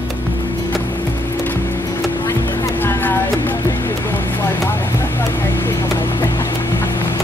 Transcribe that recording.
I know, he's going slow mo. Okay,